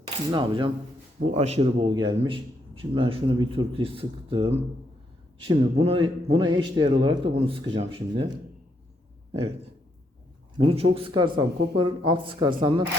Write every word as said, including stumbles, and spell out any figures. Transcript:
Şimdi ne yapacağım? Bu aşırı bol gelmiş. Şimdi ben şunu bir turtu sıktım. Şimdi buna, buna eş değer olarak da bunu sıkacağım şimdi. Evet. Bunu çok sıkarsam koparır. Alt sıkarsam da.